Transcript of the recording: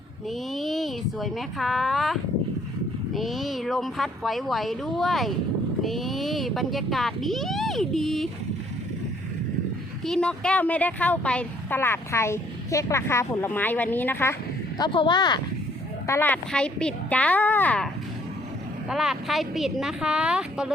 นี่สวยไหมคะ นี่ลมพัดไหวๆด้วย นี่บรรยากาศดีดี ที่นกแก้วไม่ได้เข้าไปตลาดไทยเช็คราคาผลไม้วันนี้นะคะ ก็เพราะว่า ตลาดไทยปิดจ้า ตลาดไทยปิดนะคะก็เลย